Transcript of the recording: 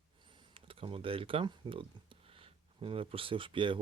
Така моделька. Він мене просив, щоб я його.